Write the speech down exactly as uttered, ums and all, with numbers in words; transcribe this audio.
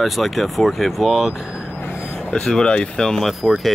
Guys like that four K vlog. This is what I filmed my four K.